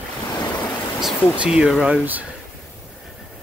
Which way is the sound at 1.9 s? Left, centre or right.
Right.